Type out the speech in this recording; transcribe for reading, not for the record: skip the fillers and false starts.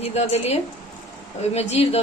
घी दऽ देलियै, ओहिमे जीर दऽ।